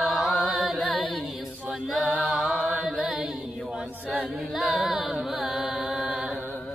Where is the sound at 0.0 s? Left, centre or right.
Centre.